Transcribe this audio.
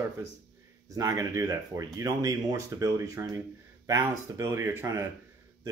Surface is not going to do that for you. You don't need more stability training. Balance, stability are trying to